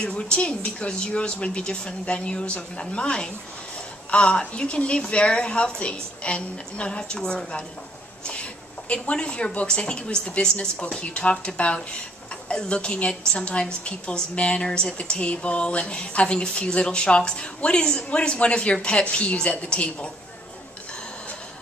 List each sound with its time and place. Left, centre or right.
0.0 s speech: left